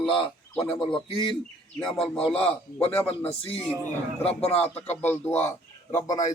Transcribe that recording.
ওয়া নি'মাল ওয়াকিল, নি'মাল মাওলা ওয়া নি'মান নাসির। রব্বানা তাকাব্বাল দুআ, রব্বানা।